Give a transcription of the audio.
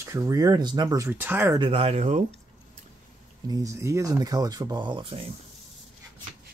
Career, and his number is retired at Idaho. And he is in the College Football Hall of Fame.